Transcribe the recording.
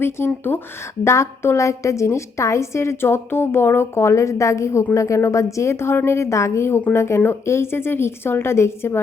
কিন্তু দাগ তোলা একটা জিনিস। টাইলসের যত বড় কলের দাগই হোক না কেন বা যে ধরনেরই দাগই হোক না কেন, এই যে ভিক্সলটা দেখতে।